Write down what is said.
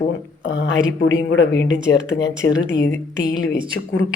Spoon അരിപ്പൊടിയും കൂടെ വീണ്ടും ചേർത്ത് ഞാൻ ചെറു തീയിൽ വെച്ച് കുറുക്കി.